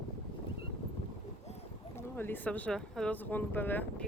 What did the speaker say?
Ну, Аліса вже розгон бере.